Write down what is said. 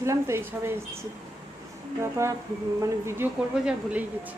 ছিলাম তো এই সবে এসেছি, তারপর মানে ভিডিও করবো যে ভুলেই গেছি।